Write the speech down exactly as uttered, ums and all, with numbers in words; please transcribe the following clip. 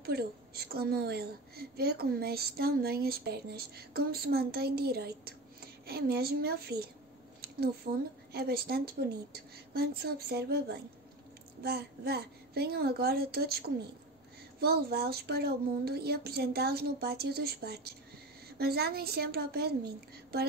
Peru! Exclamou ela. Vê como mexe tão bem as pernas, como se mantém direito. É mesmo meu filho. No fundo, é bastante bonito, quando se observa bem. Vá, vá, venham agora todos comigo. Vou levá-los para o mundo e apresentá-los no pátio dos patos. Mas andem sempre ao pé de mim, para.